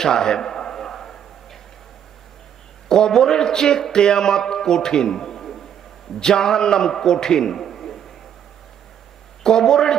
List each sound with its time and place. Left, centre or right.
0.0 s a sound: centre
2.9 s speech: centre
9.4 s speech: centre